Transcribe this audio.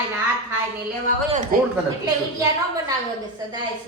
ને આ થાય ને લેવા વયો જાય. કોણ તને એટલે વિડિયા ન બનાવ્યો કે સદાય.